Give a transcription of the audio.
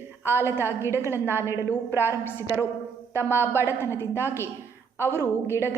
ಆಲದ ಗಿಡಗಳನ್ನು ನೆಡಲು ಪ್ರಾರಂಭಿಸಿದರು. ತಮ್ಮ ಬಡತನದಿಂದಾಗಿ ಅವರು ಗಿಡಗಳ.